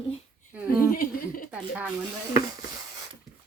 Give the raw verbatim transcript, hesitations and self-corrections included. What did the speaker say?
เออ ตันทางมันด้วย